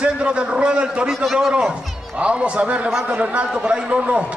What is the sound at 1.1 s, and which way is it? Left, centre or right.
Speech, centre.